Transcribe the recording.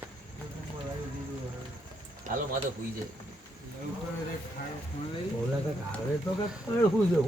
હાલો માથે ભૂઈ જાય. ઓલા કાંઈક આવે તો કાંઈક પડવું છે.